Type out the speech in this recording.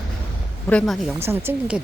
오랜만에 영상을 찍는 게.